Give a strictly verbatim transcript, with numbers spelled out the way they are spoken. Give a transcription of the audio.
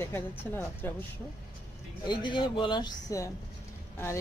দেখা যাচ্ছে না রাত্রে অবশ্য। এইদিকে বল আসছে আর।